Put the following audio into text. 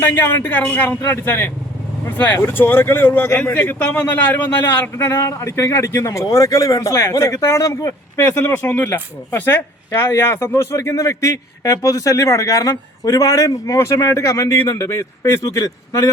ഉണ്ടെങ്കിൽ അവനിട്ട് കറണത്തിൽ അടിച്ചാനേ, മനസ്സിലായോ? ഒരു ചോരക്കളി ഒഴിവാക്കാൻ വേണ്ടി. ചെകുത്താൻ വന്നാലും ആര് വന്നാലും ആർട്ടിട്ടാണ് അടിക്കണമെങ്കിൽ അടിക്കും നമ്മൾ. ചോരക്കളി വേണ്ട. മനസ്സിലായോ? ചെകുത്താനോട് നമുക്ക് പേഴ്സണൽ പ്രശ്നമൊന്നുമില്ല. പക്ഷേ സന്തോഷ് വർക്കി എന്ന വ്യക്തി പൊതുശല്യമാണ്. കാരണം ഒരുപാട് മോശമായിട്ട് കമന്റ് ചെയ്യുന്നുണ്ട് ഫേസ്ബുക്കിൽ.